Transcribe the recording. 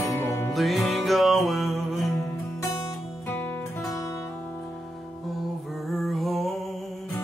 I'm only going over home.